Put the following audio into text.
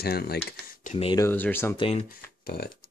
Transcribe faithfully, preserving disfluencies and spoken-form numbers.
Like tomatoes or something, but.